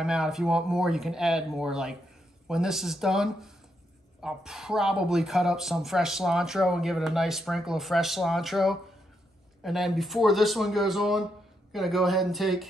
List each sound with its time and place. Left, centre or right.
0.0 s speech: centre